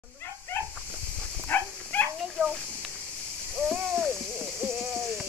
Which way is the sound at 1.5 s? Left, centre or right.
Left.